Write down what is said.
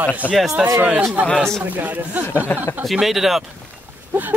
Yes, that's right. Yes. She made it up.